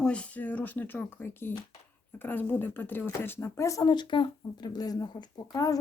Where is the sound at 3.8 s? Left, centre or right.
Left.